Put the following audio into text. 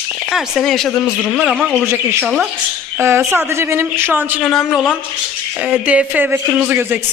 Her sene yaşadığımız durumlar ama olacak inşallah. Sadece benim şu an için önemli olan DF ve kırmızı göz.